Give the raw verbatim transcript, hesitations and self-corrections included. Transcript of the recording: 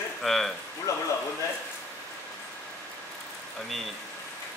네. 몰라 몰라 뭔데? 아니.